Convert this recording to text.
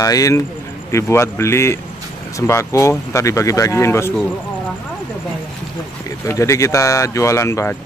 Dibuat beli sembako, ntar dibagi-bagiin bosku. Gitu. Jadi kita jualan.